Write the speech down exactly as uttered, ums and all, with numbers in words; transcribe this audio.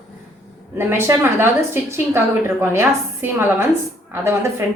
இந்த மெஷர்மெண்ட், அதாவது ஸ்டிச்சிங்காக விட்டுருக்கோம் இல்லையா சீம் அலவன்ஸ், அதை வந்து ஃப்ரண்ட்.